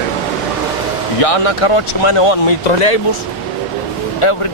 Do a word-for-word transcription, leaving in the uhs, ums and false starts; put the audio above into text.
Я на, коротше, в мене он мій тролейбус. Every.